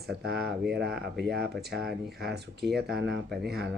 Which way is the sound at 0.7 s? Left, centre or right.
Right.